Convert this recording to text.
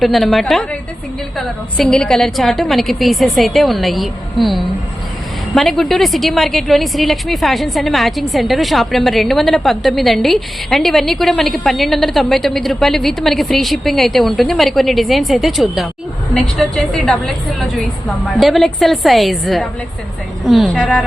ఉంటుందన్నమాట. కలర్ అయితే single colour. Single colour chart మనకి పీసెస్ అయితే ఉన్నాయి. మన గుంటూరు సిటీ మార్కెట్ లోని Srilakshmi fashions and matching centre, shop number 219 అండి. అండ్ ఇవన్నీ కూడా మనకి ₹1299 విత్ మనకి ఫ్రీ షిప్పింగ్ అయితే ఉంటుంది. మరి కొన్ని డిజైన్స్ అయితే చూద్దాం. నెక్స్ట్ వచ్చేసి డబుల్ ఎక్స్ఎల్ లో చూపిస్తున్నాం madam. Double XL size. Double XL size sharara.